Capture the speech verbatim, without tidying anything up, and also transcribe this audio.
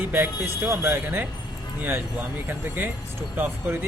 Back পেজটাও আমরা এখানে নিয়ে আসবো। আমি এখান থেকে স্ট্রোকটা অফ করে দিই।